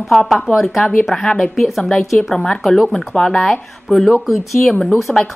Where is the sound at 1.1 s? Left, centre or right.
Centre.